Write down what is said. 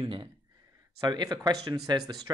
Unit. So if a question says the